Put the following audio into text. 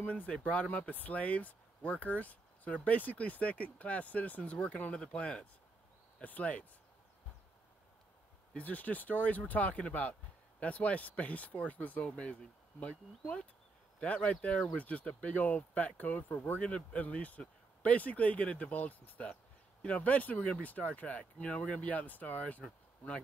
Humans, they brought them up as slaves, workers. So they're basically second-class citizens working on other planets as slaves. These are just stories we're talking about. That's why Space Force was so amazing. I'm like, what? That right there was just a big old fat code for we're going to unleash, basically going to divulge some stuff. You know, eventually we're going to be Star Trek. You know, we're going to be out in the stars. And we're not.